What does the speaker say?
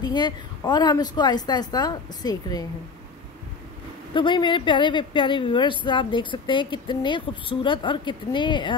दी हैं और हम इसको आहिस्ता आहिस्ता सेक रहे हैं। तो भाई मेरे प्यारे प्यारे व्यूअर्स, आप देख सकते हैं कितने खूबसूरत और कितने